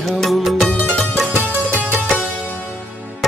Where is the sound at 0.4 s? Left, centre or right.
Centre.